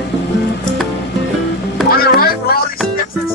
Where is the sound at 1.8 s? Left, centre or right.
Left.